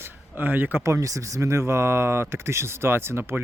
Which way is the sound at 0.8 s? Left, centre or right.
Right.